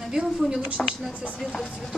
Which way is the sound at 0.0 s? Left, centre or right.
Centre.